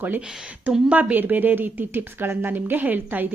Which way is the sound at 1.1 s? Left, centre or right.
Right.